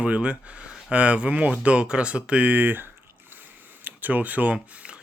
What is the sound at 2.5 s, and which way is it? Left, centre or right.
Speech, right.